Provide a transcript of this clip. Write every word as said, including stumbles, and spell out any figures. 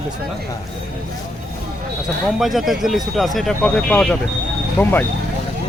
লিচু না? আচ্ছা, বোম্বাই জাতের যে লিচুটা আছে এটা কবে পাওয়া যাবে? বোম্বাই।